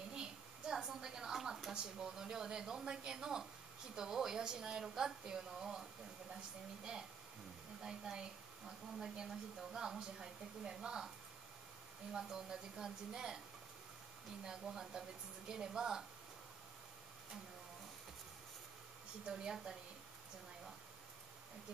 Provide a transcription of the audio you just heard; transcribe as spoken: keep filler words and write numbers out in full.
に、じゃあそんだけの余った脂肪の量でどんだけの人を養えるかっていうのを全部出してみて、で大体、まあ、こんだけの人がもし入ってくれば、今と同じ感じでみんなご飯食べ続ければ、あのひとり当たりじゃないわ。